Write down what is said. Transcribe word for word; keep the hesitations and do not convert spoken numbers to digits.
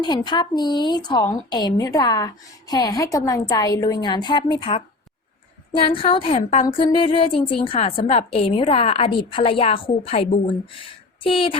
เห็นภาพนี้ของเอมิรา แห่ให้กำลังใจลุยงานแทบไม่พัก งานเข้าแถมปังขึ้นเรื่อยๆจริงๆค่ะสำหรับเอมิราอดีตภรรยาครูไพบูลย์ ที่